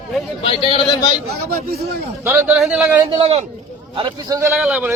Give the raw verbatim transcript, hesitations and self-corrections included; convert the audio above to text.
ভাই, টাকাটা দেন ভাই। ধরেন ধরেন, হিন্দি লাগান, হিন্দি লাগান। আরে পিছন দিয়ে লাগান লাগবে।